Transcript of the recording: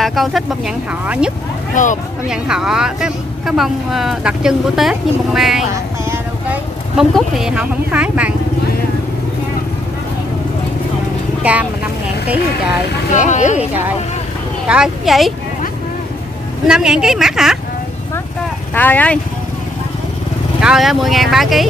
Con thích bông vạn thọ nhất. Thơm. Bông vạn thọ, cái bông đặc trưng của Tết với bông mai. Bông cúc thì họ không phái bằng. Cam mà 5.000 ký rồi trời, rẻ dữ vậy trời. Trời, cái gì? 5.000 ký mắc hả? Trời ơi. Trời ơi, 10.000 3 ký.